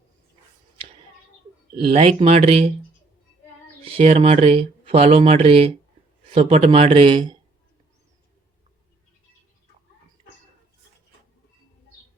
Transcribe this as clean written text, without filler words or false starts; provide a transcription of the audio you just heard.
Like ಮಾಡಿರಿ, share ಮಾಡಿರಿ, follow ಮಾಡಿರಿ, ಸಪೋರ್ಟ್ ಮಾಡಿರಿ.